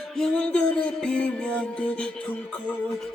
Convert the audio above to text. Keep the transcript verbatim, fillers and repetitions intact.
영웅들의 비명들 쿵쿵.